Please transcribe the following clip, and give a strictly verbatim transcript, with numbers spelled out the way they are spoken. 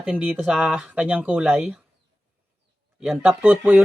Natin dito sa kanyang kulay. Yan, top coat po yun.